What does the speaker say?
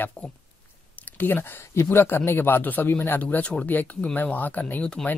आपको, ठीक है ना। ये पूरा करने के बाद दोस्तों अभी मैंने अधूरा छोड़ दिया है क्योंकि मैं वहाँ का नहीं हूँ तो मैं